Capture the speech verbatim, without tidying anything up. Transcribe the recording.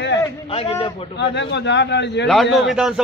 देखो जाट वाली। लाडनूं विधानसभा।